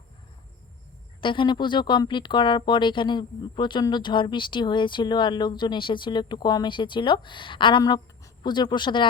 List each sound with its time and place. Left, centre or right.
1.2 s speech: centre